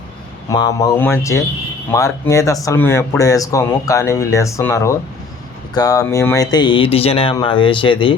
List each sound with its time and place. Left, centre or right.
0.5 s speech: centre